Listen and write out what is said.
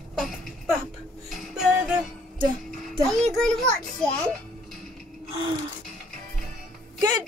Bop, bop, ba, da, da, da. Are you going to watch it? Good.